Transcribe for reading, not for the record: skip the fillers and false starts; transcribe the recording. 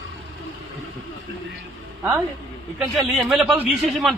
ఇక్కడి నుంచి వెళ్ళి ఎమ్మెల్యే పదవి తీసేసి మన.